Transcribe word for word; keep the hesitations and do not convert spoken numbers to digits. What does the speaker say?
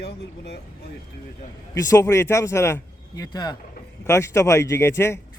Yalnız buna ayırttıracağım. Bir sofra yeter mi sana? Yeter. Kaç defa yiyeceksin eti?